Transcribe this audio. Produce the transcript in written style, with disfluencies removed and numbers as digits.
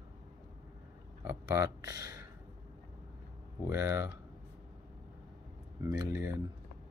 A part where million.